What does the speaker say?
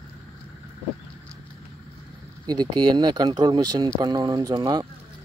இதுக்கு என்ன control machine பண்ணணும்னு சொன்னால்,